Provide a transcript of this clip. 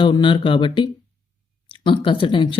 ఉన్నారు కాబట్టి మాకు కాస్త టెన్షన్.